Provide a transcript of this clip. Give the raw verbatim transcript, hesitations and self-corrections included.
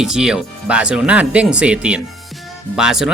เชียว บาร์เซโลนาเด้งเซเตียน บาร์เซโล